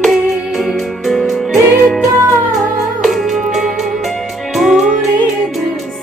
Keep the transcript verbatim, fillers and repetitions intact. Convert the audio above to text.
में देता हूँ पूरे दिल।